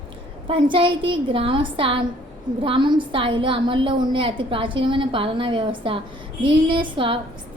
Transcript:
పంచాయతీ గ్రామం స్థాయిలో అమల్లో ఉండే అతి ప్రాచీనమైన పాలనా వ్యవస్థ. దీనినే.